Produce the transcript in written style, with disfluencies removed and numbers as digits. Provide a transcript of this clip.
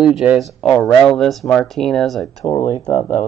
Blue Jays, Orelvis Martinez. I totally thought that